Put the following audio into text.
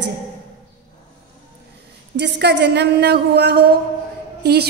जिसका जन्म न हुआ हो।